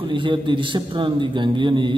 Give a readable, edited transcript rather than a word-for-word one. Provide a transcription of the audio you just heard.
Here the receptor on the ganglion is.